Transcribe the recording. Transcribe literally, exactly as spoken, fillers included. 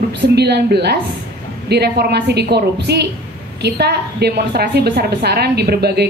sembilan belas di reformasi di korupsi, kita demonstrasi besar-besaran di berbagai